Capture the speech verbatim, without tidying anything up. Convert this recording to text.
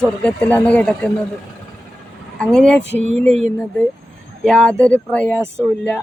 സ്വർഗത്തിലാണ് കിടക്കുന്നത്. അങ്ങനെയാണ് ഫീൽ ചെയ്യുന്നത്. യാതൊരു പ്രയാസവുമില്ല.